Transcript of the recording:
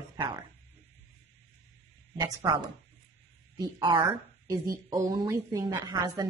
Power. Next problem. The R is the only thing that has the